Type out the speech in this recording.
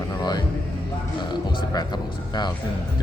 2568/69 ซึ่ง